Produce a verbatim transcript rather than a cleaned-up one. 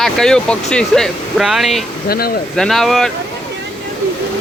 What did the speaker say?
આ કયું પક્ષી છે? પ્રાણી? જનાવર. જનાવર.